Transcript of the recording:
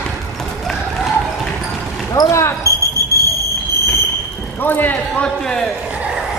Dobra! Koniec, chodźcie!